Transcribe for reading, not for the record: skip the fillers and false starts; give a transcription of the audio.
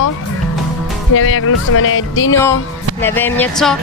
Nevím, jak se to jmenuje, Dino, nevím, něco.